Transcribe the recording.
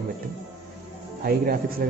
പറ്റും. ഹൈ ഗ്രാഫിക്സിലൊക്കെ.